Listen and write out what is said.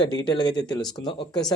డీటెయిల్గా అయితే తెలుసుకుందాం. ఒక్కసారి.